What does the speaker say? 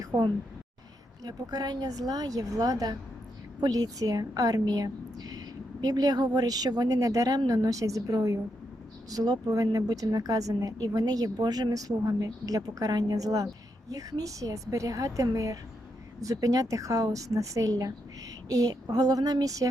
Гріхом. Для покарання зла є влада, поліція, армія. Біблія говорить, що вони недаремно носять зброю. Зло повинне бути наказане, і вони є Божими слугами для покарання зла. Їх місія – зберігати мир, зупиняти хаос, насилля. І головна місія.